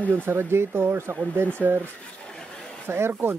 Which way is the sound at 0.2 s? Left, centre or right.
Right.